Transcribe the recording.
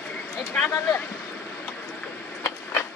អីផ្កាទៅលឿន។